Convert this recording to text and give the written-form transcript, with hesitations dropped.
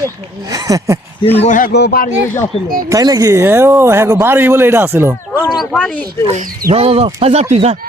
তাই নাকি? ও হ্যাঁ গো, বাড়ি বলে এটা আছিল। যাও যাও যাও, যা তুই যা।